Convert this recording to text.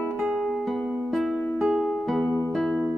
(no speech)